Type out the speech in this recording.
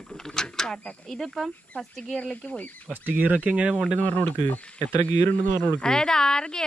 സ്റ്റാർട്ടാക്കാം. ഇതിപ്പം ഫസ്റ്റ് ഗിയറിലേക്ക് പോയി. ഫസ്റ്റ് ഗിയറൊക്കെ എങ്ങനെ പോകണ്ടെന്ന് പറഞ്ഞു കൊടുക്ക്. എത്ര ഗിയർ ഉണ്ടെന്ന് പറഞ്ഞു കൊടുക്ക്. അതായത് 6.